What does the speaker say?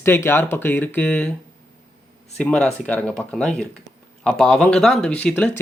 Mistake யார் பக்கம் இருக்குது? சிம்ம ராசிக்காரங்க பக்கம் தான் இருக்குது. அப்போ அவங்க தான் அந்த விஷயத்தில்.